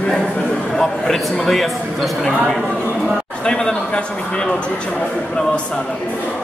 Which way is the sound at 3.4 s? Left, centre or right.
Centre.